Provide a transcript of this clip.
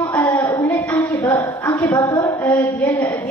ولات incubateur ديال.